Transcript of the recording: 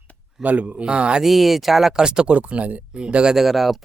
Bulb. అది చాలా ఖర్చుతో కూడుకున్నది. దగ్గర దగ్గర.